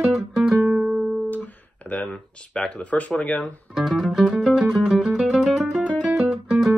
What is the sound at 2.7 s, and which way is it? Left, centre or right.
Speech, left.